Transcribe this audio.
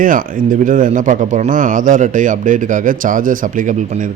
இந்த வீடியோவில் என்ன பார்க்க போகிறோன்னா, ஆதார் அட்டை அப்டேட்டுக்காக சார்ஜஸ் அப்ளிகபிள் பண்ணியிருக்காங்க.